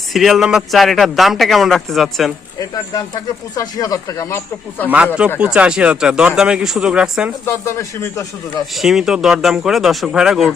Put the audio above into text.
Serial number 4, এটার দামটা কেমন রাখতে চাচ্ছেন? এটার দাম থাকবে 85,000 টাকা, মাত্র 85,000। মাত্র 85,000 টাকা। দরদামের কি সুযোগ রাখছেন? দরদামে সীমিত সুযোগ আছে। সীমিত দরদাম করে দর্শক ভাইরা গরু।